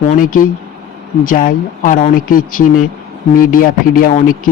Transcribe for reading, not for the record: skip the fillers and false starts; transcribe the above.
অনেকেই যায় আর অনেকেই চেনে, মিডিয়া ফিডিয়া অনেক।